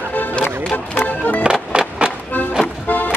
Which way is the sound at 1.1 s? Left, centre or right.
Left.